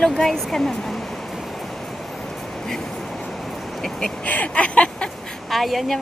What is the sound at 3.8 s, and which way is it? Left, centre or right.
Speech, centre.